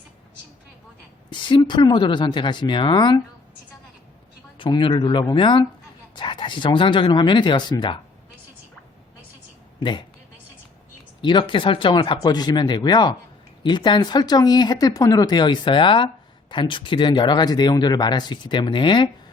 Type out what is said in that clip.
Simple mode. Simple mode로 선택하시면 로 지정하려 기본 종료를 눌러보면 자, 다시 정상적인 화면이 되었습니다. 메시지 메시지 네. 1 메시지 2 이렇게 설정을 바꿔주시면 되고요. 일단 설정이 해뜰폰으로 되어 있어야 단축키든 여러 가지 내용들을 말할 수 있기 때문에.